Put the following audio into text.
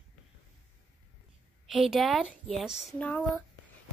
Hey, Dad. Yes, Nala?